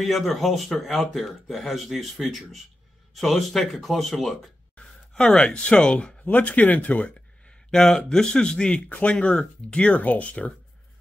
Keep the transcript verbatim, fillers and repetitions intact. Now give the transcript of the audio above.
Any other holster out there that has these features. So let's take a closer look. All right, so let's get into it. Now, this is the Clinger Gear Holster.